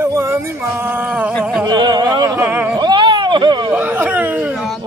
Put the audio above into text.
O animal.